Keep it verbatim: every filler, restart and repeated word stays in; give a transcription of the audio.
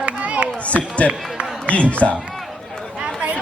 สิบเจ็ดยี่สิบสาม